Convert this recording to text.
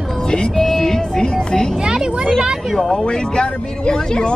See, see, see, see. Daddy, what did I do? You always got to be the one. You